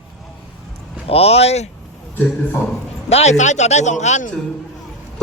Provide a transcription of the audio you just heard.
โอ้ย Check the phone. ได้ซ้ายจอดได้สองคัน Two.